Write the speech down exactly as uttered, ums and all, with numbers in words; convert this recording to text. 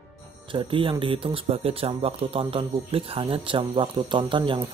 Jadi yang dihitung sebagai jam waktu tonton publik hanya jam waktu tonton yang